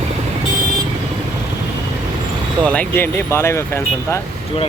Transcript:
So like చేయండి Balayya fans అంతా చూడండి.